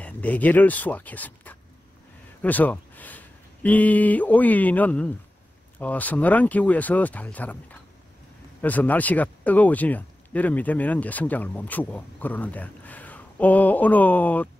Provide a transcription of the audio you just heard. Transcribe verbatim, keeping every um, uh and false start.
네 개를 수확했습니다. 그래서 이 오이는 어, 서늘한 기후에서 잘 자랍니다. 그래서 날씨가 뜨거워지면, 여름이 되면은 이제 성장을 멈추고 그러는데, 어, 어느